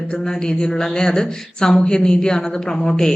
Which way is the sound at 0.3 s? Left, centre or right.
Centre.